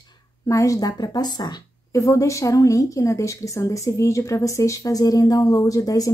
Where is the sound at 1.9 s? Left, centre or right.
Left.